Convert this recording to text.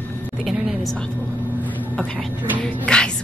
The internet is awful. Okay. Guys,